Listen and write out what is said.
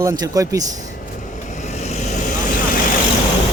আনছেন কয় পিস?